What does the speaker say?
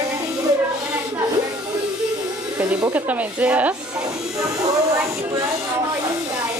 Fait des beaux 90.